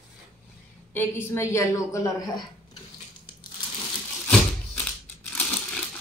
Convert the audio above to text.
एक इसमें yellow colour है।